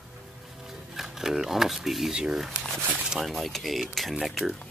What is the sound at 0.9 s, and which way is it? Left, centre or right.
Speech, centre.